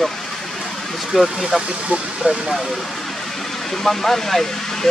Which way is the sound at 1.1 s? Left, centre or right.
Centre.